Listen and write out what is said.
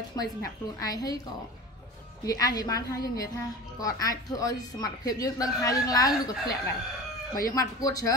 ថ្មីសម្រាប់ខ្លួនឯងហើយក៏និយាយអាចនិយាយបានថាយើងនិយាយថាក៏អាចធ្វើឲ្យសមត្ថភាពយើងដឹងថាយើងឡើងឬក៏ធ្លាក់ដែរបើយើងបានប្រកួតច្រើន។